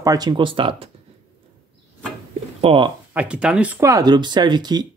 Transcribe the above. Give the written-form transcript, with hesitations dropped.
Parte encostada. Ó, aqui tá no esquadro. Observe que